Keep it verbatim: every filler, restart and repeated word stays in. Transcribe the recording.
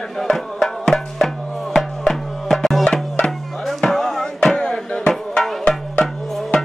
വരം.